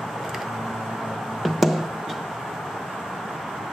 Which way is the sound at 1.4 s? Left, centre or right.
Centre.